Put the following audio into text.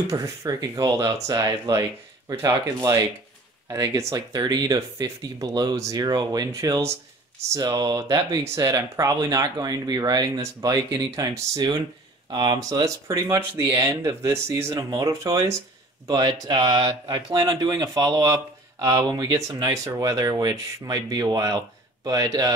Super freaking cold outside. Like, we're talking like, I think it's like 30 to 50 below zero wind chills. So that being said, I'm probably not going to be riding this bike anytime soon. So that's pretty much the end of this season of MotoToys. But I plan on doing a follow-up when we get some nicer weather, which might be a while. But